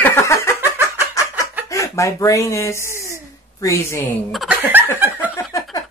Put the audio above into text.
My brain is freezing.